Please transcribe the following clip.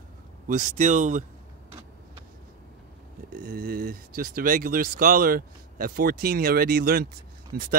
Was still just a regular scholar. At 14, he already learned and studied.